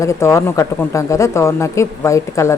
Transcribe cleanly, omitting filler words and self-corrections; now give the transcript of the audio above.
అలాగే తోరణం కట్టుకుంటాం కదా, తోరణకి వైట్ కలర్.